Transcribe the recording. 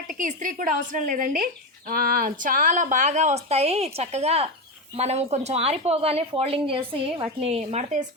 వాటికి ఇస్త్రీ కూడా అవసరం లేదండి. చాలా బాగా వస్తాయి చక్కగా. మనము కొంచెం ఆరిపోగానే ఫోల్డింగ్ చేసి వాటిని మడతేసి.